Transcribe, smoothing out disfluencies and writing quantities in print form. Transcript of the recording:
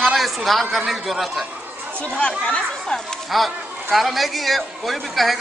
हमारा ये सुधार करने की जरूरत है। सुधार करना है सर। हाँ, कारण है कि ये कोई भी कहेगा।